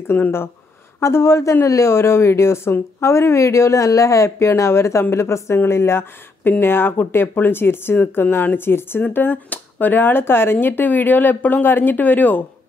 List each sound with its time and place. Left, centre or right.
0.1 s speech: left
1.0 s speech: left
6.4 s speech: left
9.0 s speech: left